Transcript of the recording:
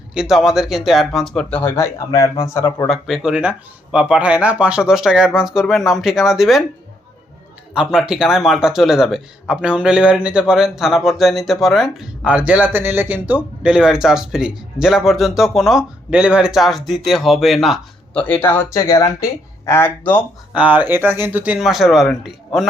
কিন্তু আমাদের কিন্তু অ্যাডভান্স করতে হয় ভাই, আমরা অ্যাডভান্স ছাড়া প্রোডাক্ট পে করি না বা পাঠাই না। 510 টাকা অ্যাডভান্স করবেন, নাম ঠিকানা দিবেন, আপনার ঠিকানায় মালটা চলে যাবে। আপনি হোম ডেলিভারি নিতে পারেন, থানা পর্যায়ে নিতে পারেন, আর জেলাতে নিলে কিন্তু delivery charge free, জেলা পর্যন্ত কোনো ডেলিভারি চার্জ দিতে হবে না। তো এটা হচ্ছে গ্যারান্টি একদম। আর এটা কিন্তু 3 মাসের ওয়ারেন্টি। অন্য।